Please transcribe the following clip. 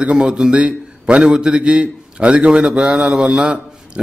అధికమవుతుంది. పని ఒత్తిడికి అధికమైన ప్రయాణాల వలన.